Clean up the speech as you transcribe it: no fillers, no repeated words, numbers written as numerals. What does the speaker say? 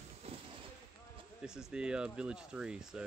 This is the village 3, so